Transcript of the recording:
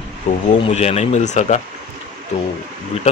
तो वो मुझे नहीं मिल सका। तो वीटा।